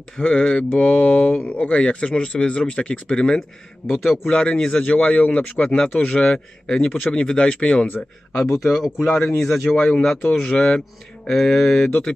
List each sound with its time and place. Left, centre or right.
0.2 s speech: left
1.8 s speech: left
3.8 s a man's voice: left
4.4 s speech: left
6.3 s speech: left
8.6 s speech: centre
9.0 s a man's voice: centre
10.2 s speech: left
11.2 s a man's voice: centre